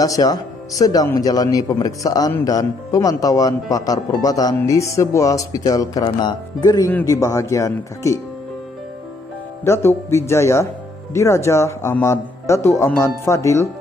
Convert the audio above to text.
Shah sedang menjalani pemeriksaan dan pemantauan pakar perubatan di sebuah hospital kerana gering di bahagian kaki. Datuk Bijaya Diraja Ahmad Datuk Ahmad Fadil.